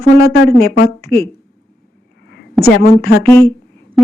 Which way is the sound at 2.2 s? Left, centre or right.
Left.